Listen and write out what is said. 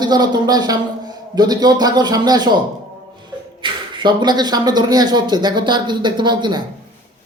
করো তোমরা সামনে, যদি কেউ থাকো সামনে আসো। সবগুলাকে সামনে ধরে নিয়ে আসা হচ্ছে, দেখো তো আর কিছু দেখতে পাও কিনা।